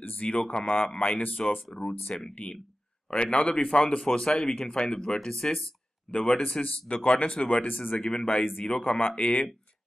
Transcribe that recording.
0 comma minus of root 17. Alright, now that we found the foci, we can find the vertices. The coordinates of the vertices are given by 0 comma a